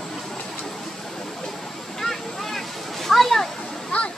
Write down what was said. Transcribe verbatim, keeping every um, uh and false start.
Ôi ôi.